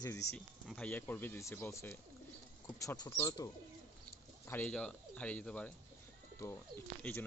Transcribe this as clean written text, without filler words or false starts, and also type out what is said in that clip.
দিছি, ভাইয়া করবে দিছে, বলছে খুব ছটফট করে তো হারিয়ে যেতে পারে, তো এই জন্য।